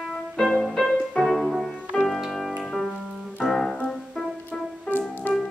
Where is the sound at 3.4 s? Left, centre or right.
Centre.